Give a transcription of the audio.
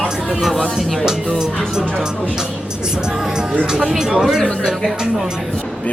제가 마신 이 만두 진짜 산미 좋아하시는 분들은 꼭 한번.